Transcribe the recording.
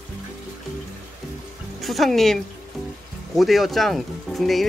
푸상님, 고대어 짱. 국내